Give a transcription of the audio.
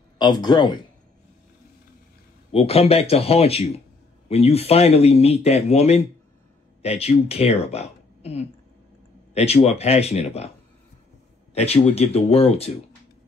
Of growing will come back to haunt you when you finally meet that woman that you care about, that you are passionate about, that you would give the world to.